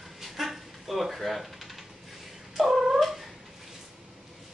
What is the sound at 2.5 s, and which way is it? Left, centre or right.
Cat, centre.